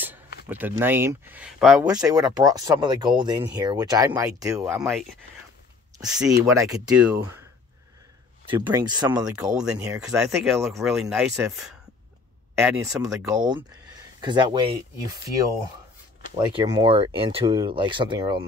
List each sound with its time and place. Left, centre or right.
0.5 s speech: centre
8.5 s speech: centre
16.3 s speech: centre